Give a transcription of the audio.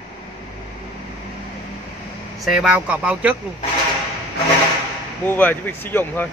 Xe bao cọp bao chất luôn. Mua về chỉ việc sử dụng thôi.